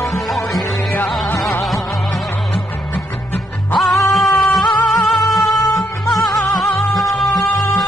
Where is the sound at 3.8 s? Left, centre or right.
Centre.